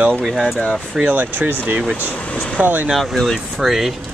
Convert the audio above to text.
We had free electricity, which is probably not really free.